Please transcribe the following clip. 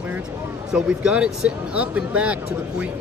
Clearance. So we've got it sitting up and back to the point.